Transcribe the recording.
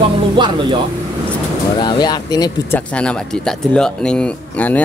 Wong luar lho ya. Ora, we artine bijaksana, Pak Dik. Tak delok ning ngene.